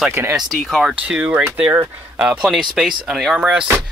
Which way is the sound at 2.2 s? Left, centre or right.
Centre.